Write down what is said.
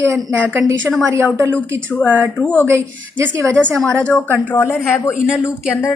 Condition हमारी outer loop की true हो गई, जिसकी वजह से हमारा जो कंट्रोलर है वो इनर लूप के अंदर।